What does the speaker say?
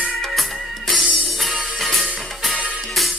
(no speech)